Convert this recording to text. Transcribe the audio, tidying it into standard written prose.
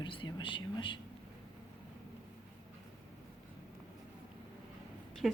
Yavaş yavaş.